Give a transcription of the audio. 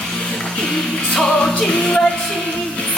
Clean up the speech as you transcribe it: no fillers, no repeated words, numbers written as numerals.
이 처지와.